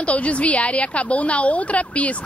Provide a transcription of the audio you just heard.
Tentou desviar e acabou na outra pista.